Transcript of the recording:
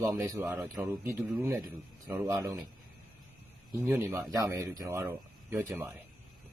သွားမလဲဆိုတာတော့ကျွန်တော်တို့ပြည်သူလူထုနဲ့အတူတူကျွန်တော်တို့အားလုံးနေညီညွတ်နေမှရမယ်လို့ကျွန်တော်ကတော့ပြောချင်ပါတယ်။